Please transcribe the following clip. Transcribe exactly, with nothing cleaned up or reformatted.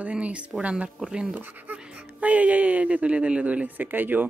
Denise por andar corriendo. Ay, ay, ay, ay, le duele, le duele, se cayó.